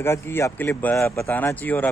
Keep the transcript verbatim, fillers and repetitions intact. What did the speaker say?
लगा कि आपके लिए बताना चाहिए और।